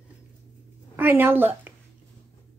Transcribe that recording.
Alright, now look.